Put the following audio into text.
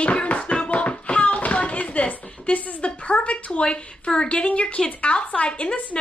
Make your own snowball. How fun is this? This is the perfect toy for getting your kids outside in the snow.